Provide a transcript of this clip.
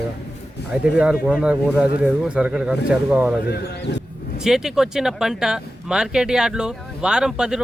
అయితే బి ఆరు कोण राजी లేదు, సర్కార్ కాడ చాలు కావాలి జల్దీ. చేతికొచ్చిన పంట మార్కెట్ యార్డ్లో వారం 10.